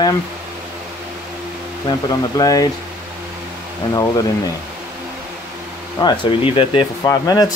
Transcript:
Clamp it on the blade and hold it in there. Alright, so we leave that there for 5 minutes.